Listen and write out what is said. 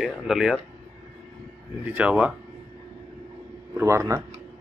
Anda lihat, ini di Jawa berwarna.